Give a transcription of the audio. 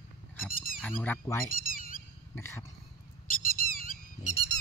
ครับอนุรักษ์ไว้ นะครับ นี่